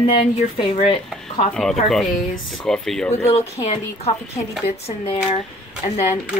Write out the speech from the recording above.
And then your favorite coffee parfaits. The coffee yogurt. With little candy, coffee candy bits in there. And then your